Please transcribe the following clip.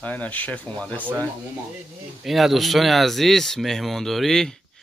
Айна шеф омадеса. Ина, дӯстони азиз, меҳмондорӣ.